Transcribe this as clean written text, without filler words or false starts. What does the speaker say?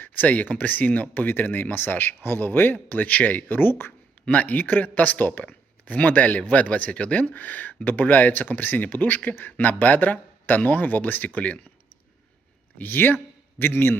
Це є компресійно-повітряний масаж голови, плечей, рук, на ікри та стопи. В моделі V21 додаються компресійні подушки на бедра та ноги в області колін. Є відмінно.